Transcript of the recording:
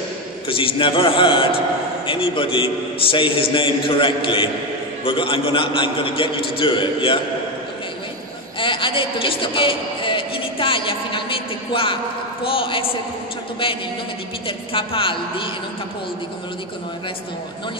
Because he's never heard anybody say his name correctly. I'm gonna get you to do it, yeah? Ok, wait. Ha detto, visto che in Italia finalmente qua può essere pronunciato bene il nome di Peter Capaldi e non Capaldi come lo dicono il resto, non gli